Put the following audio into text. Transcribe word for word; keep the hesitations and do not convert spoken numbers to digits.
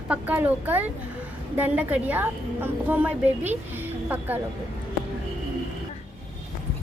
Pakka Local, Dandakadiya, Oh My Baby, Pakka Local.